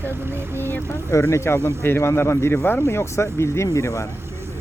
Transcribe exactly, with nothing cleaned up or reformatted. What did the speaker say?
Adını iyi yapan. Örnek aldığın pehlivanlardan biri var mı yoksa bildiğin biri var mı?